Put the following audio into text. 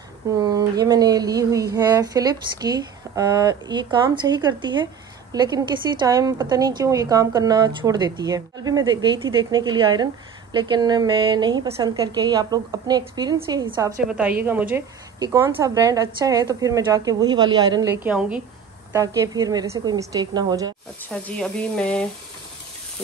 ये मैंने ली हुई है फ़िलिप्स की। ये काम सही करती है, लेकिन किसी टाइम पता नहीं क्यों ये काम करना छोड़ देती है। कल भी मैं गई थी देखने के लिए आयरन, लेकिन मैं नहीं पसंद करके आई। आप लोग अपने एक्सपीरियंस के हिसाब से बताइएगा मुझे कि कौन सा ब्रांड अच्छा है, तो फिर मैं जाके वही वाली आयरन लेके आऊँगी ताकि फिर मेरे से कोई मिस्टेक ना हो जाए। अच्छा जी, अभी मैं